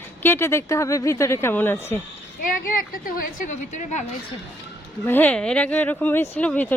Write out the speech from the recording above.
কেটে দেখতে হবে ভিতরে কেমন আছে। এর আগে একটাতে হয়েছিল, ভিতরে ভালোই ছিল। হ্যাঁ, এর আগে এরকম হয়েছিল, ভিতরে।